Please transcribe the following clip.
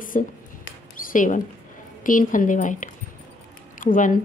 7, 3 फंदे वाइट, 1।